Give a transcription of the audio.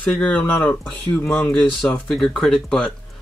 Figure, I'm not a humongous figure critic, but